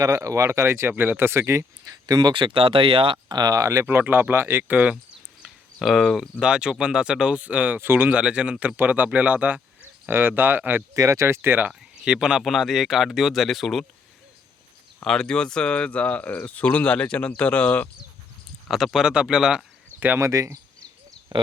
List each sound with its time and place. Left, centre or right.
0.0 s speech: right
2.0 s speech: right
3.5 s speech: right
3.8 s speech: right
5.4 s a sound: centre
6.4 s speech: centre
10.9 s speech: right
11.7 s speech: centre
15.0 s speech: centre
18.7 s speech: centre
20.1 s speech: right
21.3 s speech: right